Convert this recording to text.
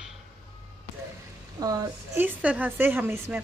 और इस तरह से हम इसमें।